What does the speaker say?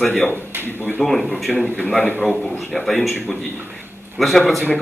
Заяв і повідомлень про вчинені кримінальні правопорушення та інші події. Лише працівникам.